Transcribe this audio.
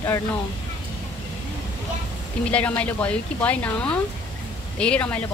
Or no? तिमीलाई रमाइलो भयो कि भएन? धेरै रमाइलो।